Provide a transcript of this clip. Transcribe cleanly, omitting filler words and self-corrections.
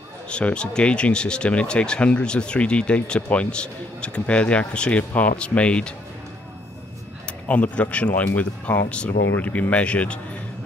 So it's a gauging system, and it takes hundreds of 3D data points to compare the accuracy of parts made on the production line with the parts that have already been measured.